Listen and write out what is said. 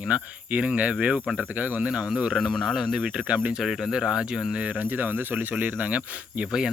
இருங்க, வேவ் பண்ணுறதுக்காக வந்து நான் வந்து ஒரு 2-3 நாள் வந்து விட்டுருக்கேன் அப்படின்னு சொல்லிட்டு வந்து ராஜி வந்து ரஞ்சிதா வந்து சொல்லியிருந்தாங்க. இவ.